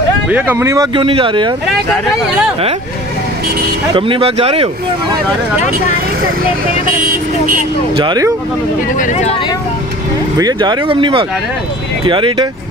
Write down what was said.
भैया कंपनी बाग क्यों नहीं जा रहे यार? हैं? कंपनी बाग जा रहे हो? जा रहे हो भैया? जा रहे हो कंपनी बाग? क्या रेट है?